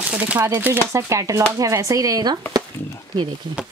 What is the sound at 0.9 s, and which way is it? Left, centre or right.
Speech, right.